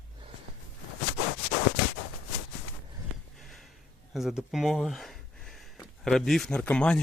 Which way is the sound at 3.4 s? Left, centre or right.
Centre.